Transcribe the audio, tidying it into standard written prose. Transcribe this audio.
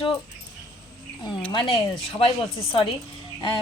মানে সবাই বলছে সরি।